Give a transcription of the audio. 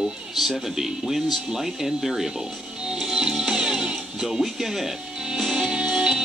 70, winds light and variable. The week ahead.